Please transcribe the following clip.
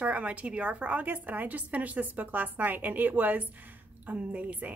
Start on my TBR for August, and I just finished this book last night and it was amazing.